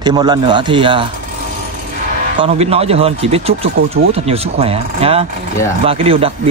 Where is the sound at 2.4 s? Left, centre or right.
Centre.